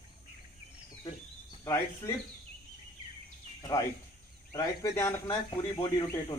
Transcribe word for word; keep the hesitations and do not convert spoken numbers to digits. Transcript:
तो फिर right slip, right, right पे ध्यान रखना है, पूरी बॉडी रोटेट होनी।